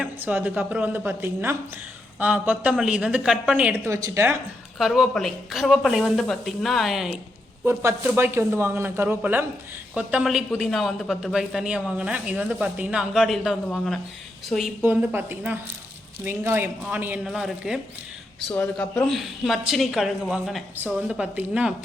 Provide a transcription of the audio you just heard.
So அதுக்கப்புறம் வந்து பார்த்திங்கன்னா கொத்தமல்லி இது வந்து கட் பண்ணி எடுத்து வச்சுட்டேன். கருவேப்பிலை வந்து பார்த்திங்கன்னா ஒரு 10 ரூபாய்க்கு வந்து வாங்கினேன் கருவேப்பிலை. கொத்தமல்லி புதினா வந்து 10 ரூபாய்க்கு தனியாக வாங்கினேன். இது வந்து பார்த்திங்கன்னா அங்காடியில் தான் வந்து வாங்கினேன். ஸோ இப்போ வந்து பார்த்திங்கன்னா வெங்காயம் ஆனியன்லாம் இருக்குது. ஸோ அதுக்கப்புறம் மர்ச்சினி கிழங்கு வாங்கினேன். ஸோ வந்து பார்த்திங்கன்னா